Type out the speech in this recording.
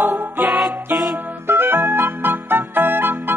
Pěti.